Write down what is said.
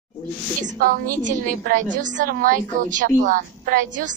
Исполнительный продюсер Майкл Чаплан. Продюсер.